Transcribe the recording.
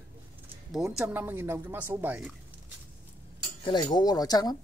450.000 đồng cho mã số 7. Cái này gỗ nó chắc lắm.